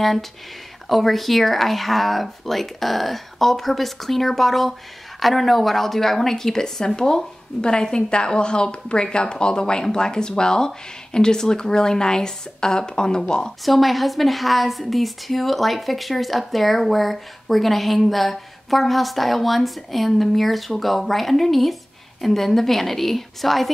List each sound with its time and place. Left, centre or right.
0.8 s a woman's voice: centre
13.7 s a woman's voice: centre